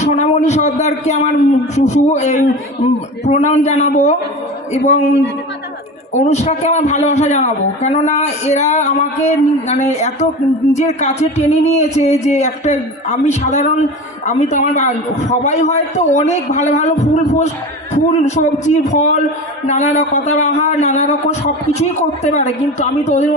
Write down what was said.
সোনামণি সর্দারকে আমার শুভ এই প্রণাম জানাবো এবং অনুষ্কাকে আমার ভালোবাসা জানাবো, কেননা এরা আমাকে মানে এত নিজের কাছে টেনে নিয়েছে যে একটা আমি সাধারণ, আমি তো আমার সবাই হয়তো অনেক ভালো ভালো ফুল, সবজি, ফল, নানা রকম পাতাবাহার, নানা রকম সব কিছুই করতে পারে, কিন্তু আমি তো ওদের।